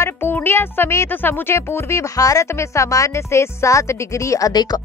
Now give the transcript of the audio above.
पूर्णिया समेत समूचे पूर्वी भारत में सामान्य से 7 डिग्री अधिक।